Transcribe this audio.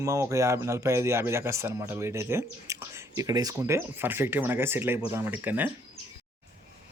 ఒక 50, 45, 50 దాకా వస్తుంది అనమాట వెయిట్ అయితే. ఇక్కడ వేసుకుంటే పర్ఫెక్ట్గా మనకైతే సెటిల్ అయిపోతుంది అనమాట ఇక్కడనే.